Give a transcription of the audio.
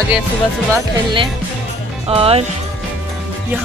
गए सुबह सुबह खेलने और।